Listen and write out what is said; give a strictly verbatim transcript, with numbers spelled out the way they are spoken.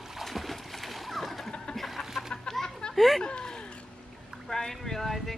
Brian realizing.